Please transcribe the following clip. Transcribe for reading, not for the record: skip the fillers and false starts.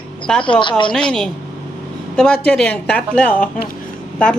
ตัดออกเอาในนี่ แต่ว่าเจ๊แดงตัดแล้ว ตัด